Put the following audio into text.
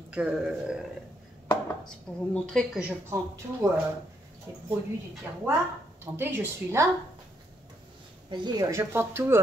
C'est pour vous montrer que je prends tous les produits du terroir. Attendez, je suis là. Vous voyez, je prends tout.